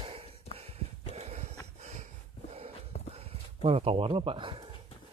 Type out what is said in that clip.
Mana tawar lah, Pak?